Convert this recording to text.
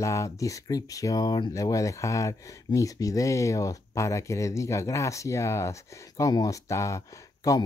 La descripción le voy a dejar mis videos para que le diga gracias. ¿Cómo está? ¿Cómo?